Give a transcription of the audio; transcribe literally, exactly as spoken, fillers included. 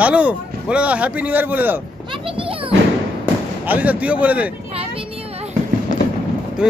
লালু বলে দাও happy new year বলে দাও। আলিসা তুইও বলে দে। Happy new year. তুমি।